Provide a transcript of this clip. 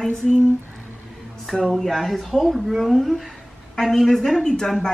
So yeah, his whole room, I mean, is gonna be done by